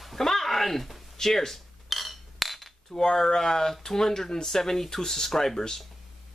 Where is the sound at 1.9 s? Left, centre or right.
Centre.